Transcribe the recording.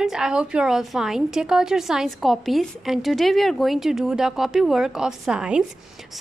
I hope you're all fine. Take out your science copies and today we are going to do the copywork of science.